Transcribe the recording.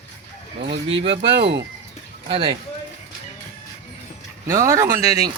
Magbiba pa oh. Are. No, man ding.